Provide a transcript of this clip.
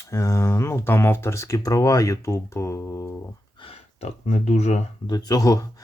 Ну, там авторські права, YouTube так не дуже до цього.